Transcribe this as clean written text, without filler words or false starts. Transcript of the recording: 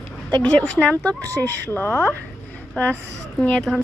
Takže už nám to přišlo. Vlastně tohle.